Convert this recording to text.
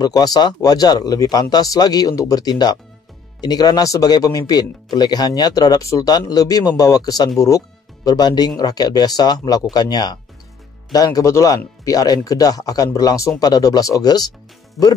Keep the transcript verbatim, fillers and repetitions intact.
Berkuasa wajar lebih pantas lagi untuk bertindak. Ini kerana sebagai pemimpin, perlekehannya terhadap Sultan lebih membawa kesan buruk berbanding rakyat biasa melakukannya. Dan kebetulan P R N Kedah akan berlangsung pada dua belas Ogos.